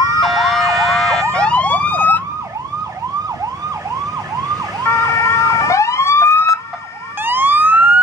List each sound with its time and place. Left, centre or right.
0.2 s emergency vehicle: centre; by 2.2 s left
4.8 s emergency vehicle: left
7.2 s police car: right